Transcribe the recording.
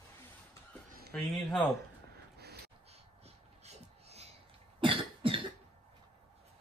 Or you need help?